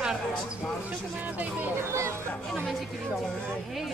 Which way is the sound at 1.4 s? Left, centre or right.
Right.